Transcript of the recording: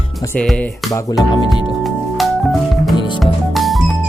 Kasi bago lang kami dito. Linis pa.